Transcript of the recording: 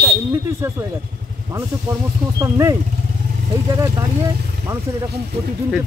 এমনিতেই শেষ হয়ে গেছে, মানুষের কর্মসংস্থান নেই। সেই জায়গায় দাঁড়িয়ে মানুষের এরকম প্রতিদিন।